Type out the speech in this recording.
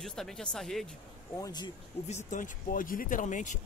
Justamente essa rede onde o visitante pode literalmente